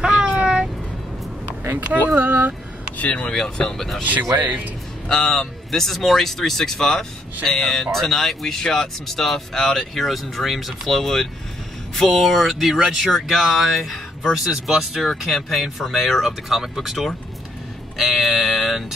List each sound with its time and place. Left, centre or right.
0.0 s a sound: centre
2.1 s speech: right
3.0 s speech: left
3.3 s speech: centre
4.4 s a man's voice: right
5.1 s speech: centre
17.9 s music: centre